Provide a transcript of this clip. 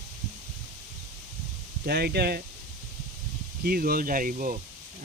তা এটা কি জল ঝাড়িব?